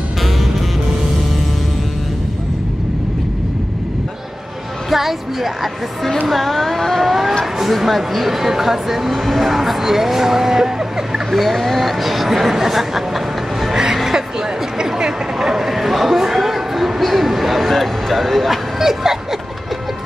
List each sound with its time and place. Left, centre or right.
4.8 s a woman's voice: centre
6.2 s speech: centre
7.1 s vehicle: centre
7.5 s speech: centre
9.1 s speech: centre
11.3 s speech: centre
15.0 s speech: centre
18.8 s speech: centre